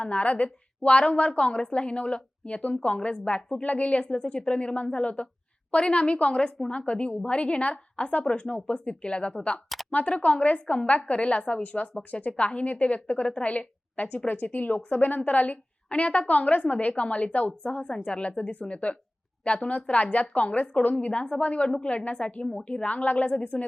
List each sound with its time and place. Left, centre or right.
0.0 s a woman's voice: left